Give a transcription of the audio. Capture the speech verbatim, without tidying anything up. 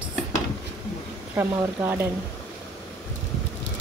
From our garden.